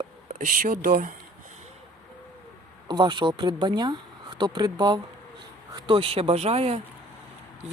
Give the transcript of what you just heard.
Щодо вашого придбання, хто придбав, хто ще бажає.